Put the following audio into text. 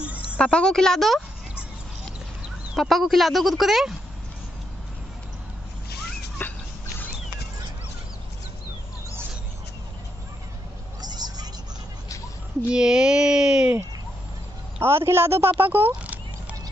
पापा को खिला दो, पापा को खिला दो कुरकुरे। ये और खिला दो पापा को।